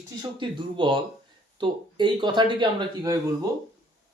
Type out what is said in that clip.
দৃষ্টিশক্তি দুর্বল, তো এই কথাটিকে আমরা কিভাবে বলবো?